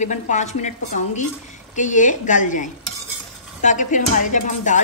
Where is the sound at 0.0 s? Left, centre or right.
Left.